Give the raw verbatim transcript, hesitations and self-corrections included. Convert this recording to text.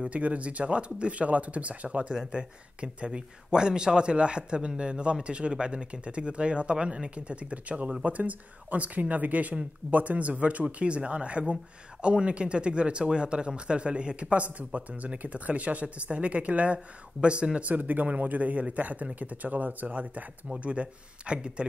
وتقدر تزيد شغلات وتضيف شغلات وتمسح شغلات إذا انت كنت تبي. واحدة من الشغلات اللي لاحظتها من نظام التشغيل بعد انك انت تقدر تغيرها طبعا، انك انت تقدر تشغل ال buttons، on screen navigation buttons، virtual keys اللي أنا أحبهم، أو انك انت تقدر تسويها بطريقة مختلفة اللي هي capacitive buttons، انك انت تخلي الشاشة تستهلكها كلها وبس ان تصير الدقم الموجودة هي اللي تحت، انك انت تشغلها تصير هذه تحت موجودة حق التليفون.